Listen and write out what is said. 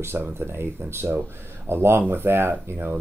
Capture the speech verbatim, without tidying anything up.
seventh and eighth. And so along with that, you know,